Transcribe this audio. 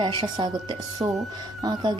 Rashes ಆಗುತ್ತೆ. So ಹಾಗಾಗಿ.